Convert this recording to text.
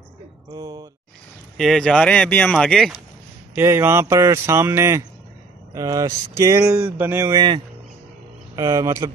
तो ये जा रहे हैं अभी हम आगे। ये वहाँ पर सामने स्केल बने हुए हैं, मतलब।